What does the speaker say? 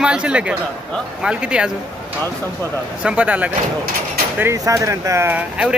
माल शिल्लक आहे? माल किती आहे अजून? माल संपत आला. संपत आला का? हो. तरी साधारणतः ॲव्हरेज.